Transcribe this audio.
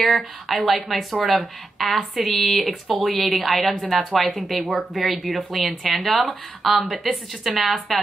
I like my sort of acidy exfoliating items, and that's why I think they work very beautifully in tandem. But this is just a mask that